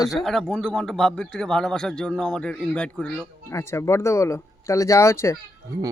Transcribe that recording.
একটা বন্ধু বান্ধব ভাববৃত্তিকে ভালোবাসার জন্য আমাদের ইনভাইট করলো। আচ্ছা বড়দা বলো, তাহলে যাওয়া হচ্ছে?